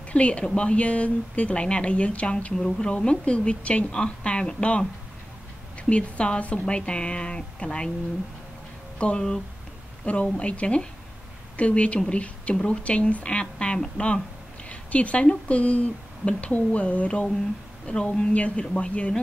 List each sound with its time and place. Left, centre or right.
0.1 s speech: left
8.9 s speech: left
10.3 s speech: left